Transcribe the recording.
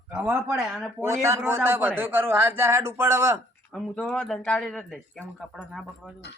હવા પડે અને પોણી ભરવા પોતાને પોતે જવું પડે. બધું કરું. હાથ જા હેડ ઉપર હવે. અને હું તો દંતાળી જ લઈશ કે હું કપડા ના બગડવા જોઈએ.